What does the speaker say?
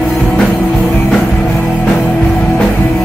(no speech)